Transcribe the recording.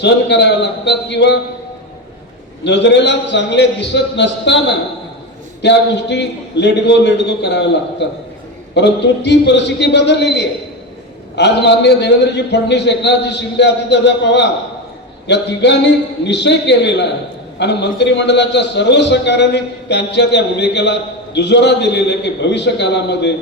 सहन कराव्या लागतात किंवा नजरेला चांगले दिसत नसताना त्या गोष्टी let go let go कराव्या लागतात. परंतु ती परिस्थिती बदललेली आहे. आज माननीय देवेंद्रजी फडणवीस, एकनाथजी शिंदे, अजितदादा पवार या तिघांनी निश्चय केलेला आहे आणि मंत्रिमंडळाच्या सर्व सहकार्याने त्यांच्या त्या भूमिकेला दुजोरा दिलेला आहे की भविष्यकालामध्ये.